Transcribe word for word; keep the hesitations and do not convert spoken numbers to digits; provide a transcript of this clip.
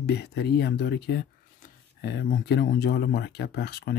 بهتری هم داره که ممکنه اونجا حالا مرکب پخش کنه.